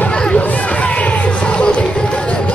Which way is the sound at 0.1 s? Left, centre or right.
Left.